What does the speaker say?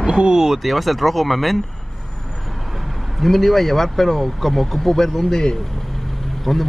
Te llevas el rojo, mamen. Yo me lo iba a llevar, pero como ocupo ver dónde.